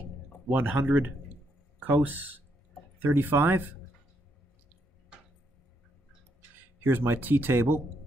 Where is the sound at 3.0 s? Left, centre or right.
Right.